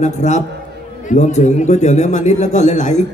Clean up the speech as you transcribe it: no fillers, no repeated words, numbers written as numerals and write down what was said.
นะครับ รวมถึงก๋วยเตี๋ยวเนื้อมานิดแล้วก็หลายๆอีก